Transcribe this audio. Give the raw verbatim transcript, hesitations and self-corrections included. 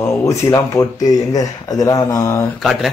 ஊசிலாம் போட்டு எங்கே அதெல்லாம் நான் காட்டுறேன்.